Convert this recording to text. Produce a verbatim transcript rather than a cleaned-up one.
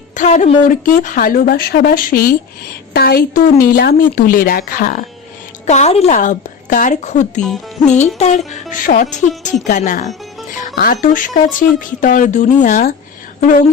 মিথ্যার মোড়কে ভালোবাসাবাসি, তাই তো নিলামে তুলে রাখা। কার লাভ কার ক্ষতি নেই তার সঠিক ঠিকানা। আতস কাচের ভিতর দুনিয়া। রঙিন।